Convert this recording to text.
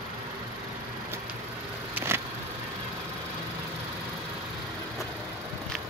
(no speech)